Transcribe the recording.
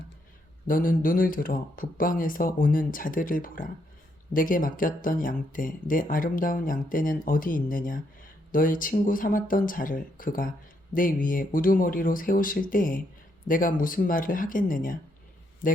너는 눈을 들어 북방에서 오는 자들을 보라. 네게 맡겼던 양떼, 내 아름다운 양떼는 어디 있느냐? 너의 친구 삼았던 자를 그가 네 위에 우두머리로 세우실 때에 내가 무슨 말을 하겠느냐?